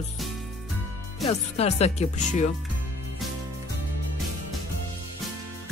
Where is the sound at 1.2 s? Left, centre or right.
Centre.